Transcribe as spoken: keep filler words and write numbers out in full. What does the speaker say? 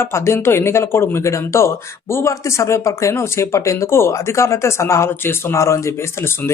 పద్దెనిమిదితో ఎన్నికల code ముగియడంతో Bhubharati survey ప్రక్రియను చేపట్టేందుకు అధికారులు అయితే సన్నాహాలు చేస్తున్నారు అని చెప్పేసి తెలుస్తుంది.